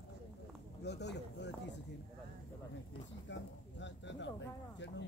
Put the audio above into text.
有都有，都在第四天。第四天他。